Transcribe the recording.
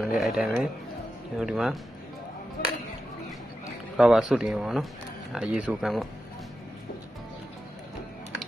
လည်းအဲ့တိုင်းပဲကျွန်တော်ဒီမှာရာဘာစွတ်တင်ပေါ့နော်။အရေးစုခံပေါ့။